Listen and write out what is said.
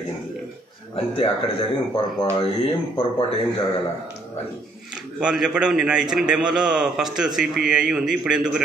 జరిగింది అంతే. అక్కడ జరిగిన పొరపాటు ఏం జరగాల అది. వాళ్ళు చెప్పడం నిన్న ఇచ్చిన డెమోలో ఫస్ట్ సిపిఐ ఉంది, ఇప్పుడు ఎందుకు?